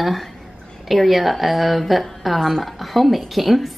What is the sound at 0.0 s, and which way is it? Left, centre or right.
A woman's voice, centre.